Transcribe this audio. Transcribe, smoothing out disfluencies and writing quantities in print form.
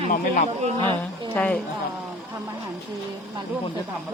นอนไม่หลับ เออใช่ ทำอาหารเจมาร่วม คนจะทำ